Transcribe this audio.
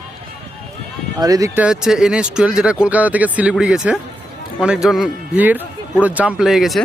আর এদিকটা হচ্ছে NH 12, যেটা কলকাতা থেকে শিলিগুড়ি গেছে। অনেকজন ভিড়, পুরো জাম্প লেগে গেছে।